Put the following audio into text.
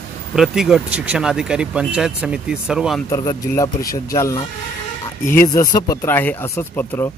प्रतिगट शिक्षणाधिकारी, पंचायत समिती सर्व अंतर्गत जिल्हा परिषद जालना. हे जसं पत्र आहे असंच पत्र.